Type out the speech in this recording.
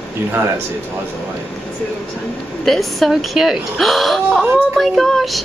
You can hardly see its eyes though, eh? That's so cute. Oh my gosh.